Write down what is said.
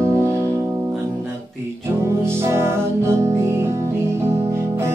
Anak ti Diyos a napili.